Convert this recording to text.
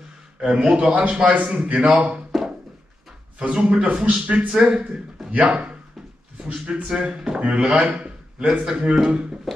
Motor anschmeißen, genau. Versuch mit der Fußspitze, ja, die Fußspitze, Knödel rein, letzter Knödel.